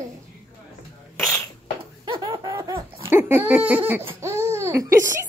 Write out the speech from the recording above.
She's